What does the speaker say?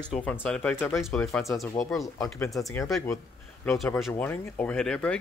Dual front side impact airbags with a front sensor roll bar, occupant sensing airbag with low tire pressure warning, overhead airbag.